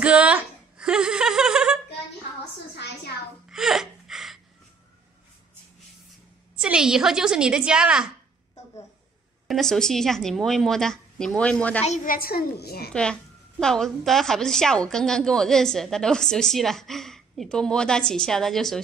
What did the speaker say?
哥，哥，你好好视察一下哦。这里以后就是你的家了。豆哥，跟他熟悉一下，你摸一摸它，你摸一摸它。他一直在蹭你。对啊，那我他还不是下午刚刚跟我认识，他都熟悉了。你多摸他几下，他就熟。